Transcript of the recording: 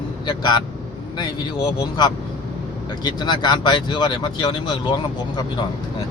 รยากาศในวิดีโอผมครับ ก็จินตนาการไปถือว่าได้มาเที่ยวในเมืองหลวงนำผมครับพี่น้อง